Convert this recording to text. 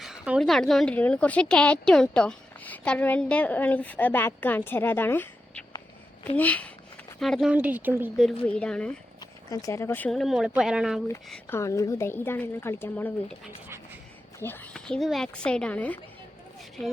അങ്ങോട്ട് നടന്നുകൊണ്ടിരിക്കുന്നു. കുറച്ച് കയറ്റം കേട്ടോ. തറവാടിന്റെ വേണമെങ്കിൽ ബാക്ക് കാണിച്ചു തരാം. അതാണ്. പിന്നെ നടന്നുകൊണ്ടിരിക്കുമ്പോൾ ഇതൊരു വീടാണ്, കാണിച്ചു തരാം. കുറച്ചും കൂടി മുകളിൽ പോയാലാണ് ആ വീട് കാണുള്ളൂ. ദേ ഇതാണ് ഇന്ന് കളിക്കാൻ പോണ വീട്, കാണിച്ചു തരാം. ഇത് ബാക്ക് സൈഡാണ്.